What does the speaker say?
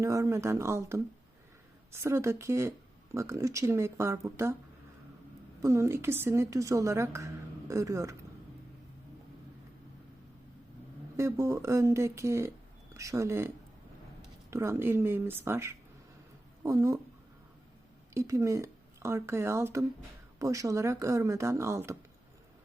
Örmeden aldım. Sıradaki bakın 3 ilmek var burada. Bunun ikisini düz olarak örüyorum. Ve bu öndeki şöyle duran ilmeğimiz var. Onu ipimi arkaya aldım. Boş olarak örmeden aldım.